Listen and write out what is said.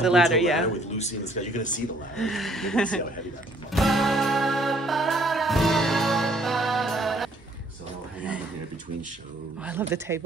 The ladder, yeah. With Lucy in the sky. You're going to see the ladder. You're going to see how heavy that is. So I'll hang out in here between shows. Oh, I love the table.